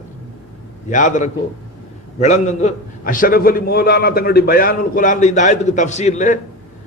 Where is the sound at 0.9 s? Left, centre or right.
Left.